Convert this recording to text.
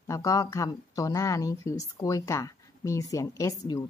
แล้วก็คำตัวหน้านี้คือ сколько มีเสียง s อยู่